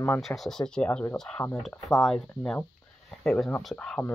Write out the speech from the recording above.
Manchester City as we got hammered 5-0. It was an absolute hammer.